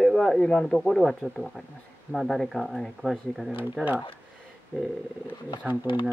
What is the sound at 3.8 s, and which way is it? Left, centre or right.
Speech, centre.